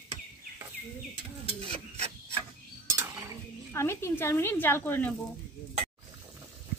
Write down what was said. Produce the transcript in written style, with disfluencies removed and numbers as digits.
আমি 3-4 মিনিট জাল করে নেব।